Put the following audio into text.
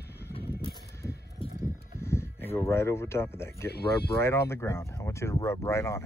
And go right over top of that. Rub right on the ground. I want you to rub right on